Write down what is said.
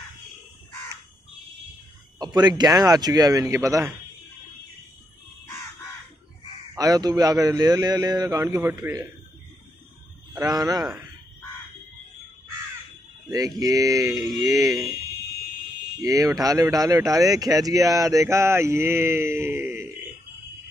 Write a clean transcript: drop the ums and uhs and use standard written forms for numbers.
अब पूरे गैंग आ चुकी है अब इनकी, पता है। आजा तू भी आकर ले ले ले, कान की फट रही है। अरे आना, देखिए ये उठा ले उठा ले उठा ले, खींच गया, देखा ये।